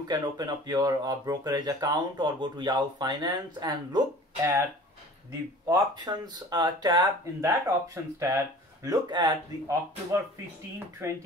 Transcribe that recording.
Can open up your brokerage account or go to Yahoo Finance and look at the options tab. In that options tab, look at the October 15,